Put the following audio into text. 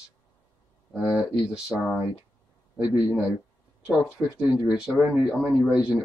either side, maybe, you know, 12 to 15 degrees. So I'm only raising it